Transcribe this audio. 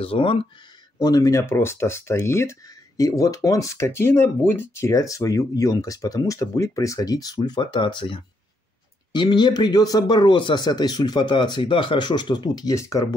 Сезон. Он у меня просто стоит. И вот он, скотина, будет терять свою емкость, потому что будет происходить сульфатация. И мне придется бороться с этой сульфатацией. Да, хорошо, что тут есть карбон.